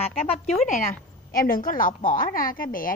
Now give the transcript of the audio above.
Cái bắp chuối này nè, em đừng có lột bỏ ra cái bẹ.